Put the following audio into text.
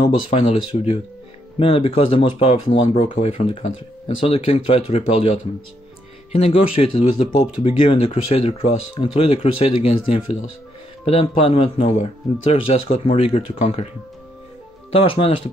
Nobles finally subdued, mainly because the most powerful one broke away from the country, and so the king tried to repel the Ottomans. He negotiated with the Pope to be given the Crusader cross and to lead a crusade against the infidels, but that plan went nowhere, and the Turks just got more eager to conquer him. Tomasz managed to